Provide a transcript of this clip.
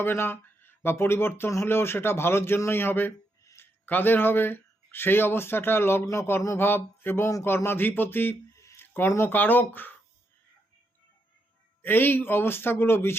হবে না, বা পরিবর্তন হলেও সেটা ভালোর জন্যই হবে। কাদের হবে সেই অবস্থাটা? লগ্ন, কর্মভাব এবং কর্মাধিপতি, কর্মকারক, এই অবস্থাগুলো।